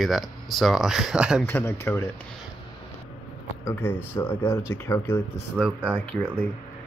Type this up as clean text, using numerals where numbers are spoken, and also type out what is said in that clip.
Do that. So I'm gonna code it. Okay, so I got it to calculate the slope accurately.